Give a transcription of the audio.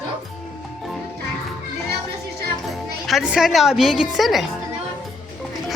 Tak. Gdy Laura zjeżdżała na Hadi sen de abiye gitsene. Stanęła.